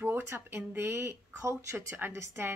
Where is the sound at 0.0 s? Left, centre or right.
Right.